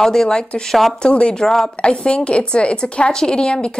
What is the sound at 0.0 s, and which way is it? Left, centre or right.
Speech, centre.